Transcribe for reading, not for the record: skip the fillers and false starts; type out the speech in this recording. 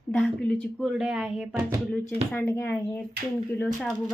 10 किलोची कुरडई आहे, 5 किलोचे सांडगे आहेत, 3 किलो साबू.